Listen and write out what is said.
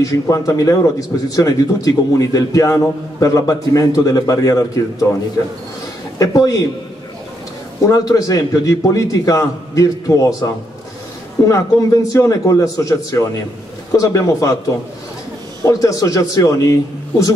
Di 50.000 euro a disposizione di tutti i comuni del piano per l'abbattimento delle barriere architettoniche. E poi un altro esempio di politica virtuosa, una convenzione con le associazioni. Cosa abbiamo fatto? Molte associazioni